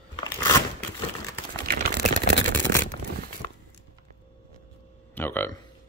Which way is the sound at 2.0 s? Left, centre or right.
Left.